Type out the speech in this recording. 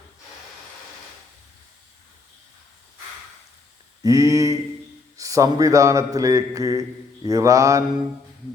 ഈ സംവിധാനത്തിലേക്ക് ഇറാൻ.